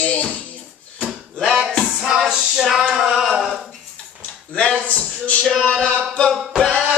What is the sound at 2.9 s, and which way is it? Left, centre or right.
Singing, centre.